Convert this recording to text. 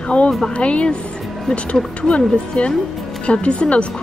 Grau-weiß mit Struktur ein bisschen. Ich glaube, die sind aus